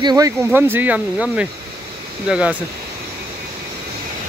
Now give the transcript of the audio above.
ꯑꯩꯈꯣꯏ ꯀꯨꯝꯐꯝꯁꯤ ꯌꯥꯝ ꯉꯝꯃꯦ ꯖꯒꯥꯁꯦ꯫